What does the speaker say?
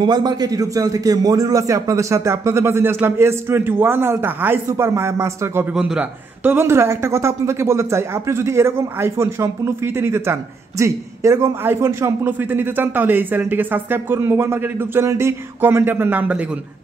Mobile market YouTube channel থেকে মনিরুল আছে আপনাদের সাথে। আপনাদের মাঝে নিয়ে আসলাম S21 ultra high super master copy। বন্ধুরা, তো বন্ধুরা একটা কথা আপনাদেরকে বলতে চাই, আপনি যদি এরকম আইফোন সম্পূর্ণ ফ্রিতে নিতে চান, জি এরকম আইফোন সম্পূর্ণ ফ্রিতে নিতে চান, তাহলে এই চ্যানেলটিকে সাবস্ক্রাইব করুন, মোবাইল মার্কেট ইউটিউব চ্যানেলটি, কমেন্টে আপনার নামটা লিখুন।